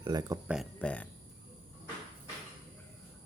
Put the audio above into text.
แล้วก็ 88